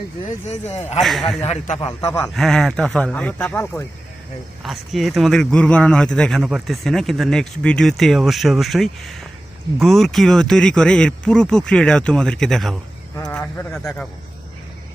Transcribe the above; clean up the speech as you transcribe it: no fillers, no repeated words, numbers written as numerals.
হাড়ি হাড়ি হাড়ি তাপাল তাপাল। হ্যাঁ হ্যাঁ, তাফাল। আমরা তাপাল কই। আজকে তোমাদের গুড় বানানো হয়তো দেখানো পারতেছি না, কিন্তু নেক্সট ভিডিওতে অবশ্যই অবশ্যই গুড় কিভাবে তৈরি করে এর পুরো প্রক্রিয়াটাও তোমাদেরকে দেখাবো। হ্যাঁ, আসবে টাকা দেখাবো।